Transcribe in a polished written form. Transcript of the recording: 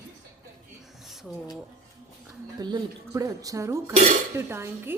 So పిల్లలు ఇప్పుడే వచ్చారు కరెక్ట్ టైంకి.